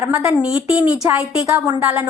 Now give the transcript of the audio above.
నర్మద నీతి నిజాయితీగా ఉండాలని.